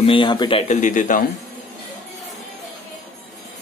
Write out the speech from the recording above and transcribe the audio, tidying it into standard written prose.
मैं यहाँ पे टाइटल दे देता हूँ।